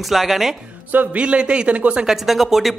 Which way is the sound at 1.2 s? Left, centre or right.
Right.